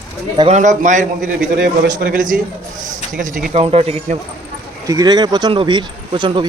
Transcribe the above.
এখন আমরা মায়ের মন্দিরের ভিতরে প্রবেশ করে ফেলেছি, ঠিক আছে। Ticket counter, ticket নিয়ে, টিকিটের এখানে প্রচণ্ড ভিড়, প্রচণ্ড ভিড়।